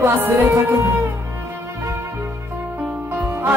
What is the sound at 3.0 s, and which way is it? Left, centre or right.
Music, right.